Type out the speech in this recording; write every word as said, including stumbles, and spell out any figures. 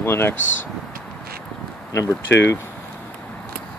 Linux number two.